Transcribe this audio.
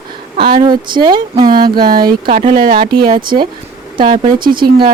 আর হচ্ছে এই কাঁঠালের আটি আছে, তারপরে চিচিঙ্গা।